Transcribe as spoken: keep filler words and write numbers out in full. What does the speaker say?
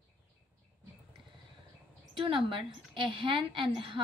Two number, a hen and.